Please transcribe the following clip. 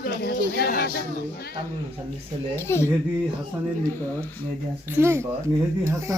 কামরুল হোসেনের ছেলে মেহেদী হাসানের নিকট মেহেদী হাসানের নিকট মেহেদী হাসান।